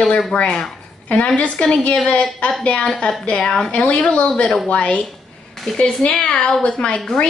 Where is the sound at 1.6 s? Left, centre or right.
Centre.